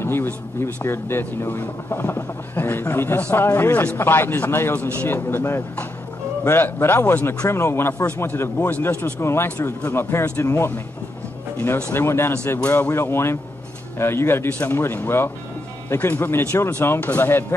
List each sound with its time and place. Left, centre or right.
0.0 s speech: left
4.7 s speech: left
8.5 s speech: left
9.2 s speech: left